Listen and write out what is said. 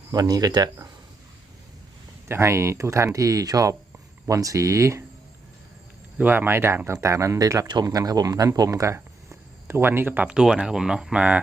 วันนี้ก็จะ ให้ทุกท่านที่ชอบบอนสี หรือว่าไม้ด่างต่างๆ นั้นได้รับชมกันครับผมนั้นผมก็ ทุกวันนี้ก็ปรับตัวนะครับผมเนาะมา